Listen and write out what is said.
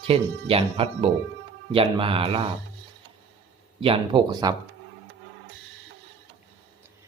เช่น ยันต์พัดโบก ยันต์มหาลาภ ยันต์โภคทรัพย์